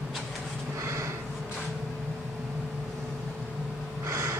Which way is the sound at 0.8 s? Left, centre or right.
Right.